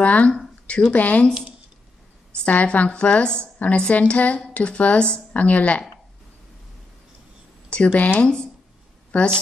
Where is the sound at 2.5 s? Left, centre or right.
Left.